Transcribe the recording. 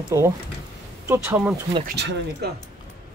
또 쫓아오면 존나 귀찮으니까.